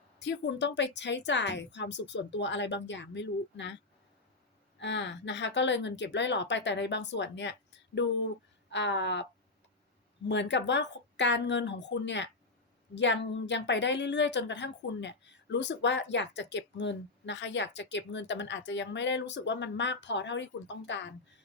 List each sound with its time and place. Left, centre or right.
0.2 s a woman's voice: left
4.8 s a woman's voice: left
10.2 s a woman's voice: left